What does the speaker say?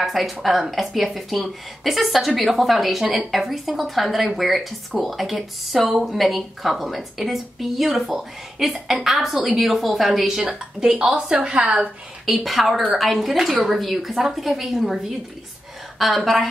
Oxide SPF 15. This is such a beautiful foundation, and every single time that I wear it to school, I get so many compliments. It is beautiful. It is an absolutely beautiful foundation. They also have a powder. I'm gonna do a review because I don't think I've even reviewed these. But I